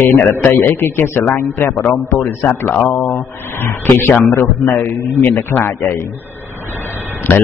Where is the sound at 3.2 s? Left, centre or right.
Left.